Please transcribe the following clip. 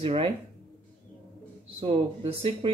Right? So the secret.